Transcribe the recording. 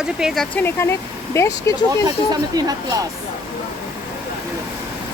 পেয়ে যাচ্ছেন। এখানে বেশ কিছু কিন্তু 3 হাত প্লাস।